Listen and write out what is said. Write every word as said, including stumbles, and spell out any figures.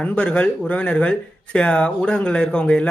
நண்பர்கள், உறவினர்கள், ஊடகங்களில் இருக்கவங்க எல்லா.